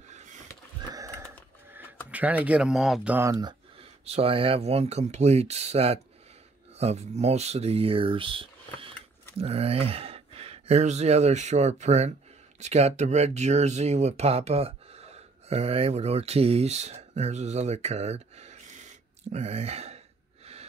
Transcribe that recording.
I'm trying to get them all done so I have one complete set of most of the years. All right. Here's the other short print. It's got the red jersey with Papa. All right, with Ortiz. There's his other card. All right.